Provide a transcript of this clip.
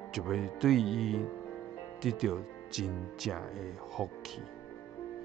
就欲对伊得著真正的福气。